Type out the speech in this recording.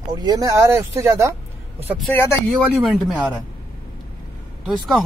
और ये में आ रहा है उससे ज़्यादा, और सबसे ज़्यादा ये वाली वेंट में आ रहा है। तो इसका।